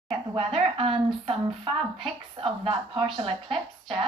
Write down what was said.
Get the weather and some fab pics of that partial eclipse, Jeff.